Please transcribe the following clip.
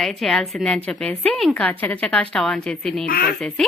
Try చేయాల్సిందే అని చెప్పేసి ఇంకా చకచకా స్టవ్ ఆన్ చేసి నీళ్ళు పోసేసి.